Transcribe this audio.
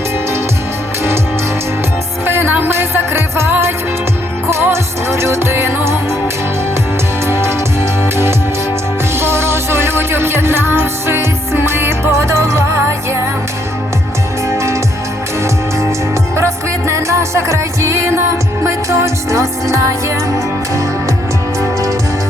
Спинами закривають кожну людину. Ворожу лють об'єднавшись, ми подолаєм. Розквітне наша країна, ми точно знаєм.